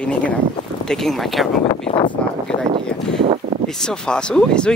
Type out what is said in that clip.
And I'm taking my camera with me. That's not a good idea. It's so fast. Ooh, it's doing.